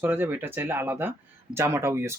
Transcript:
করা যাবে, এটা চাইলে আলাদা জামাটাও ইউজ।